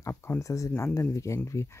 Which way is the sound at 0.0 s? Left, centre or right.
Left.